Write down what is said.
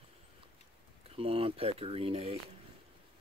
Come on, Pecorine.